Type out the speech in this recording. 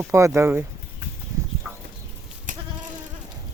Попадали.